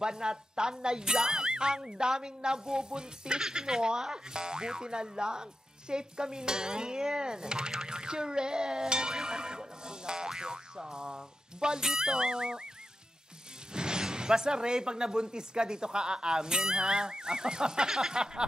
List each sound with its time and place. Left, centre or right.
0.0 s speech: centre
13.7 s speech: centre